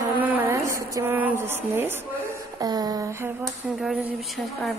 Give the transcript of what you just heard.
Kahramanmaraş Sütçü İmam Müzesi'ndeyiz. Harry Potter'ın gördüğünüz gibi çocuklar.